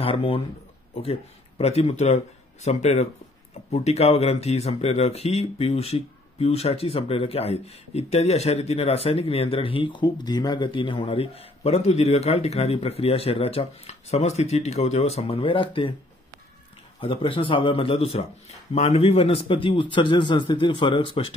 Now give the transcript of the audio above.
Hormone, okay, प्रतिमूत्र संप्रेरक, पुटिका ग्रंथी संप्रेरक ही पियुषाची संप्रेरके आहेत इत्यादी. अशा रीतीने रासायनिक नियंत्रण ही खूप धीम्या गतीने होणारी परंतु दीर्घकाळ टिकणारी प्रक्रिया शरीराच्या समस्थिती टिकवते व समन्वय राखते. आता प्रश्न सहाव्यामधला दुसरा, मानवी वनस्पती उत्सर्जन संस्थेतील फरक स्पष्ट.